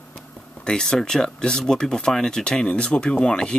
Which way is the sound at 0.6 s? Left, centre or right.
Centre.